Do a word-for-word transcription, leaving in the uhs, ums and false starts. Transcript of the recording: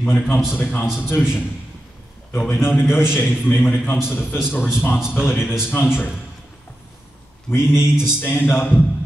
When it comes to the Constitution. There will be no negotiating for me when it comes to the fiscal responsibility of this country. We need to stand up.